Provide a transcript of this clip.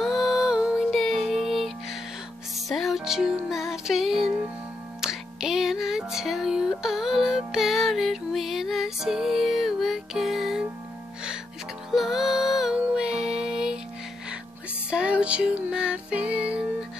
Long day without you, my friend. And I tell you all about it when I see you again. We've come a long way without you, my friend.